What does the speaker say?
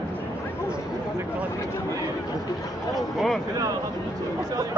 원.